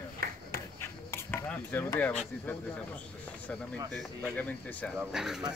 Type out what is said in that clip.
Ci salutiamo, siamo sanamente, vagamente sani.